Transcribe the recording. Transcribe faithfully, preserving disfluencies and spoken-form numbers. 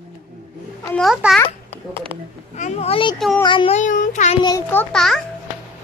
Ano pa? Ano ulit yung ano yung channel ko pa?